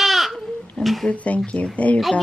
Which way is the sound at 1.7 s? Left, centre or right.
Left.